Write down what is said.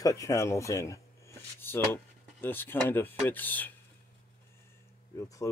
Cut channels in. So this kind of fits real close.